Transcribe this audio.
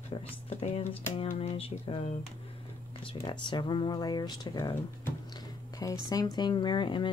Press the bands down as you go, because we got several more layers to go. Okay, same thing, mirror image.